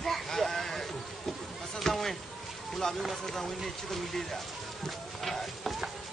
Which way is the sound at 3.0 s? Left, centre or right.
Centre.